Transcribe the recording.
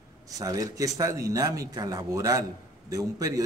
Saber que esta dinámica laboral de un periodista.